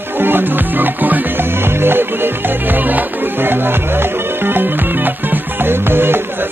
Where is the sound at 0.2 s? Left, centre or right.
Right.